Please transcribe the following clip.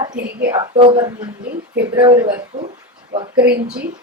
తిరిగి అక్టోబర్ నుండి ఫిబ్రవరి వరకు వక్రించి.